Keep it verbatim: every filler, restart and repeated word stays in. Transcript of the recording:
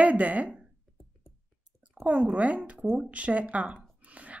B D congruent cu C A.